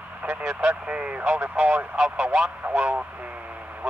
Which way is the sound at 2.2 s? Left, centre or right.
Centre.